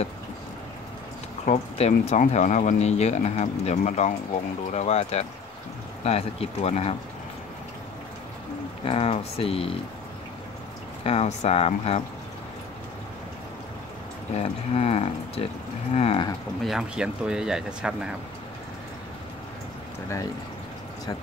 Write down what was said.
ครบเต็ม2แถวนะครับวันนี้เยอะนะครับเดี๋ยวมาลองวงดูแล้วว่าจะ ได้สักกี่ตัวนะครับ94 93ครับ85 75ผมพยายามเขียนตัวใหญ่ๆชัดๆนะครับ จะได้ ชัด